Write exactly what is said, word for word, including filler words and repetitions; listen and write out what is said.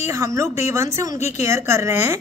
हम लोग day one से उनकी केयर कर रहे हैं।